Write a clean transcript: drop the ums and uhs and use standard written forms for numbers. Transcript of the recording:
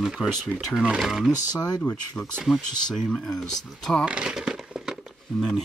And of course we turn over on this side, which looks much the same as the top. And then